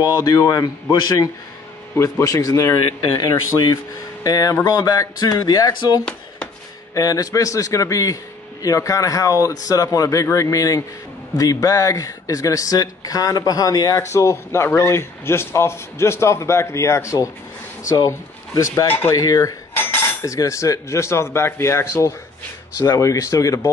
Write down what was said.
Wall DOM bushing with bushings in there and inner sleeve. And we're going back to the axle, and it's basically just going to be, you know, kind of how it's set up on a big rig, meaning the bag is going to sit kind of behind the axle, not really, just off the back of the axle. So this back plate here is going to sit just off the back of the axle, so that way we can still get a bolt.